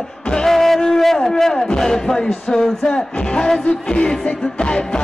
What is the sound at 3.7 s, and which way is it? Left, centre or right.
Speech, left.